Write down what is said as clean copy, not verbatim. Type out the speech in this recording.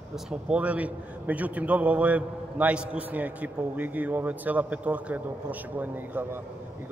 Da smo poveli. Međutim, dobro, ovo je najiskusnija ekipa u ligi, ovo je cela petorka je do prošle godine igrala.